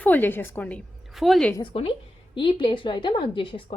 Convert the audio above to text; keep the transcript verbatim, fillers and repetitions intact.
Fold చేసేసుకోండి. Fold చేసేసుకొని ఈ ప్లేస్లో అయితే మార్క్ చేసేసుకోండి.